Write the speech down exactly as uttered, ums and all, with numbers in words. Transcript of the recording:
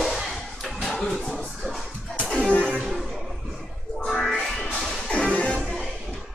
ダブル潰すか。